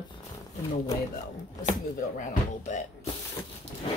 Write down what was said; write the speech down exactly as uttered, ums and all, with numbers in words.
In the way though. Let's move it around a little bit.